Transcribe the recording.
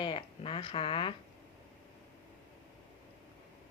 8 นะคะ